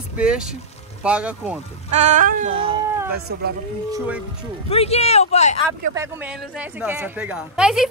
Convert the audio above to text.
Peixe, paga a conta. Ah. Não, vai sobrar pra Pichu, hein, Pichu? Por que eu, pai? Ah, porque eu pego menos, né? Você quer? Não, Você vai pegar. Mas